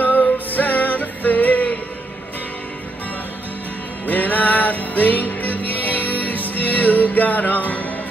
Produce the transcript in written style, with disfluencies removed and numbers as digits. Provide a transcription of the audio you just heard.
Santa Fe. When I think of you, still got on.